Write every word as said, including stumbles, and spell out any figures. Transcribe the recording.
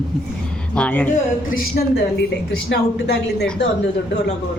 ಹಾಂ, ಹೇಳಿ. ಇದು ಕೃಷ್ಣಂದ ಲೀಲೆ. ಕೃಷ್ಣ ಹುಟ್ಟಿದಾಗ್ಲಿಂದ ಹಿಡಿದು ಒಂದು ದೊಡ್ಡವರಾಗೋವರೆಗೂ.